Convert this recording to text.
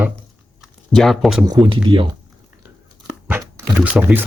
ยากพอสมควรทีเดียว มาดูซองที่